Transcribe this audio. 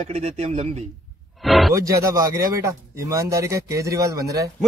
लकड़ी देती हम लंबी। बहुत ज्यादा भाग रहा है बेटा, ईमानदारी का केजरीवाल बन रहा है।